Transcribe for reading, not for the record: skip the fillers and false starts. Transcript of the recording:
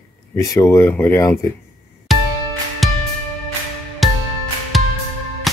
Веселые варианты.